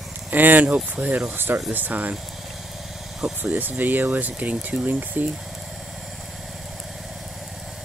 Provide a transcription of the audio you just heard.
And hopefully it'll start this time. Hopefully this video isn't getting too lengthy.